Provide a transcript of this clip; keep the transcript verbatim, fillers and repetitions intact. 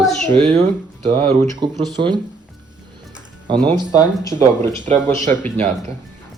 Шию та ручку просунь. А ну, встань, чи добре, чи треба ще підняти?